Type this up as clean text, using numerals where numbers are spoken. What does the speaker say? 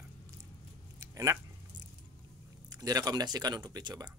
Enak. Direkomendasikan untuk dicoba.